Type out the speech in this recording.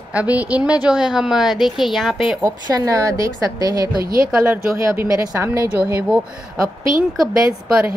अभी इनमें जो है हम देखिए यहाँ पे ऑप्शन देख सकते हैं। तो ये कलर जो है अभी मेरे सामने जो है वो पिंक बेस पर है।